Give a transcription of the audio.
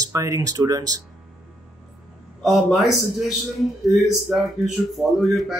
Aspiring students? My suggestion is that you should follow your passion.